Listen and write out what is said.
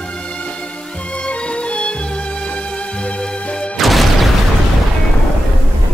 (no speech)